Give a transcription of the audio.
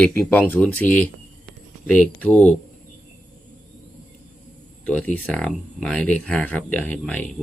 เลขปิงปอง04เลขทูบ ตัวที่3หมายเลข5ครับเดี๋ยวให้ใหม่